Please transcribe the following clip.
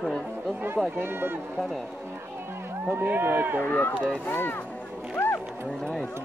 Doesn't look like anybody's kind of come in right there yet today. Nice. Very nice.